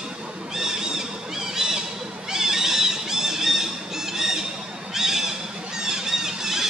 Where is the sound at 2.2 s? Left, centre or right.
Centre.